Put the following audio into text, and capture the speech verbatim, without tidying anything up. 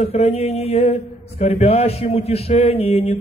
Сохранение, скорбящим утешение,